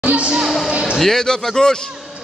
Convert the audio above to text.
Yedov à gauche.